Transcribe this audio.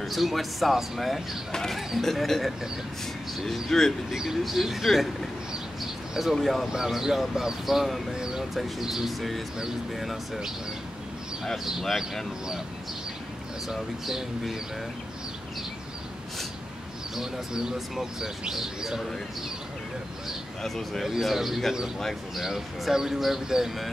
Too much sauce, man. Shit's dripping, nigga. This shit's dripping. That's what we all about, man. We all about fun, man. We don't take shit too serious, man. We just being ourselves, man. I got the black and the black. That's all we can be, man. Doing us with a little smoke session. That's what I'm saying. We got the blacks on the outside. That's how we do every day, man.